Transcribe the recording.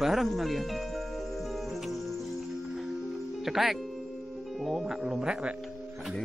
Barang malian. Ceklek. Oh, maklum rek rek.